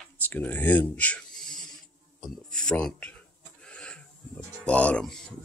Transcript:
It's going to hinge on the front and the bottom of